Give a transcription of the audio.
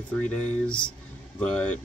3 days, but